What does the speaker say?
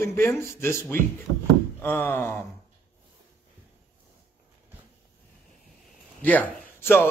Bins this week. Yeah, so